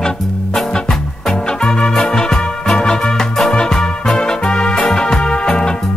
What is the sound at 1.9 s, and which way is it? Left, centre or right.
Music, centre.